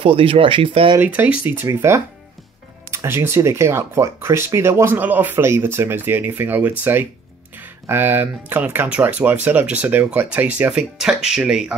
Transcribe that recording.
Thought these were actually fairly tasty, to be fair. As you can see, they came out quite crispy. There wasn't a lot of flavour to them, is the only thing I would say. Kind of counteracts what I've said. I've just said they were quite tasty. I think texturally,